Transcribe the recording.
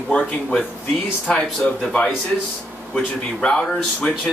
Working with these types of devices, which would be routers, switches,